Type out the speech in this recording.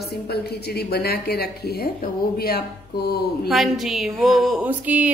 Simple खिचड़ी बना के रखी है, तो वो भी आपको। हाँ जी, वो उसकी।